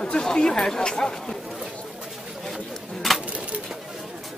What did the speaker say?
这是第一排是。